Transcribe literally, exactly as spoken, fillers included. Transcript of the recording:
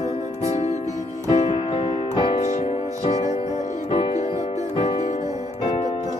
その次に握手を知らない僕の手のひら温。